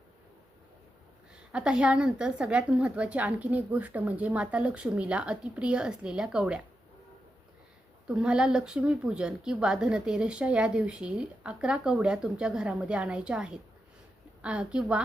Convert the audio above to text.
आता ह्यानंतर सगळ्यात महत्त्वाची आणखीन एक गोष्ट म्हणजे माता लक्ष्मीला अतिप्रिय असलेल्या कवड्या. तुम्हाला लक्ष्मीपूजन किंवा धनतेरसच्या या दिवशी 11 कवड्या तुमच्या घरामध्ये आणायच्या आहेत किंवा.